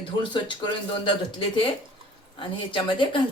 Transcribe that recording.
धुवून स्वच्छ करून दोनदा धुतले ते आणि ह्याच्यामध्ये घालते.